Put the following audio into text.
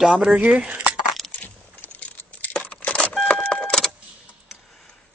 Odometer here.